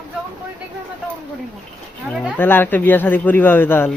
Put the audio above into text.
যখন করি দেখবে আমরা তখন করিব। তাহলে আরেকটা বিয়া শাদী করিবা হবে তাহলে।